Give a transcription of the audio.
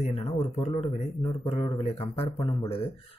என்னென்னா, ஒரு பொருளோட விலை இன்னொரு பொருளோட விலையை கம்பேர் பண்ணும் பொழுது.